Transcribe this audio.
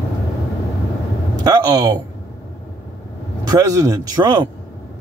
Uh-oh. President Trump.